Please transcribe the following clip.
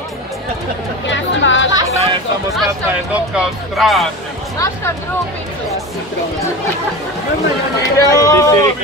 Ona je samo tata je dokao strašno. Maš tam druhú pizzu.